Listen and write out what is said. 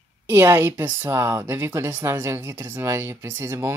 E aí pessoal, Davi Colecionáveis aqui trazendo mais de precisa. Bom,